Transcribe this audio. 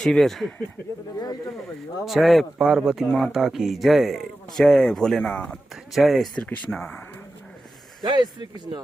শিবের জয়, পার্বতী মাতা কি জয়, জয় ভোলেনাথ, জয় শ্রীকৃষ্ণ। জয় শ্রীকৃষ্ণ।